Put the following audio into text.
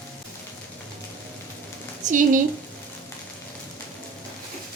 চিনি।